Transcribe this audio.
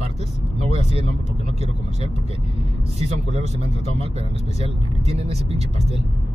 Partes. No voy a decir el nombre porque no quiero comercial, porque sí son culeros y me han tratado mal, pero en especial tienen ese pinche pastel.